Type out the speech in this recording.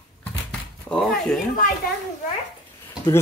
Okay. You know why it doesn't work? Because